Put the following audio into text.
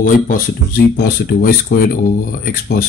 Y positive, z positive, y squared over x positive.